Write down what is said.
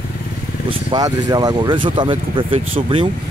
Os padres de Alagoa Grande, juntamente com o prefeito Sobrinho,